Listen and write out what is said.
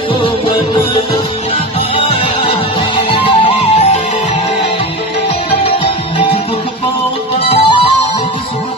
(no speech)